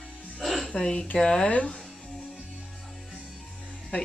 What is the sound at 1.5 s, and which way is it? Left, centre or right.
Speech, left.